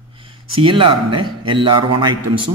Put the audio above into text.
CLRന്റെ LR1 ഐറ്റംസും.